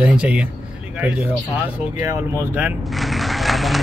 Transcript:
जानी चाहिए। फिर जो है पास हो गया, ऑलमोस्ट डन। अब हम।